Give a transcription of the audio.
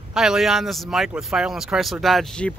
Hi Leon, this is Mike with Firelands Chrysler Dodge Jeep